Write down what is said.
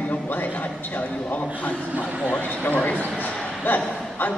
Away, I'd tell you all kinds of my war stories. But I